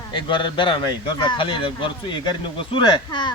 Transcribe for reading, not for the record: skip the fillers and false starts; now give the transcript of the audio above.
এই ঘরের বেড়া নাই, দরজা খালি, ঘর এই গাড়ি নৌকো চুরে। হ্যাঁ।